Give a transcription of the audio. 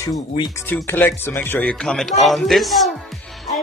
2 weeks to collect, so make sure you comment on this.